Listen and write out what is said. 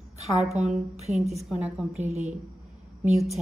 Carbon print is gonna completely mutate.